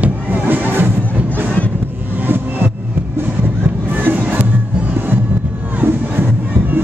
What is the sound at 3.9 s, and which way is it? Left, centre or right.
Music, right.